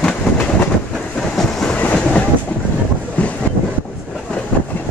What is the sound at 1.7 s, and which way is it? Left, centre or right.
Train, left.